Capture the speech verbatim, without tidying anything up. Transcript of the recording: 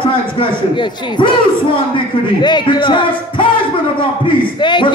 Transgression. Yes, Jesus. Bruised for our iniquity. The Thank you, Lord. chastisement of our peace Thank was